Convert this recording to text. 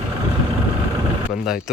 ಬಂದಾಯಿತು.